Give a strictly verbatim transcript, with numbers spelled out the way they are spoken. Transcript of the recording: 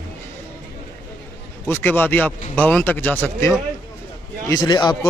उसके बाद ही आप भवन तक जा सकते हो। इसलिए आपको।